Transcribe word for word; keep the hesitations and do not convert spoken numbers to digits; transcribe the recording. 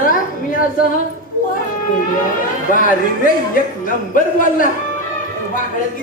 मी असा हा. भारी रे, एक नंबर बोलला. वाकड्यात.